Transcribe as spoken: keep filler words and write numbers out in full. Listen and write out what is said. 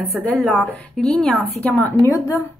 Della linea si chiama Nude.